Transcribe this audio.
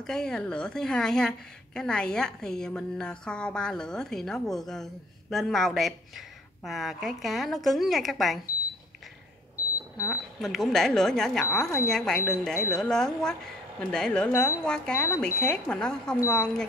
Cái lửa thứ hai ha. Cái này á thì mình kho ba lửa thì nó vừa lên màu đẹp và cái cá nó cứng nha các bạn. Đó, mình cũng để lửa nhỏ nhỏ thôi nha các bạn, đừng để lửa lớn quá. Mình để lửa lớn quá cá nó bị khét mà nó không ngon nha.